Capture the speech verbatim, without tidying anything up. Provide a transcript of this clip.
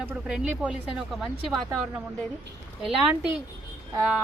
అప్పుడు friendly police అని ఒక మంచి వాతావరణం ఉండేది. ఎలాంటి ఆ,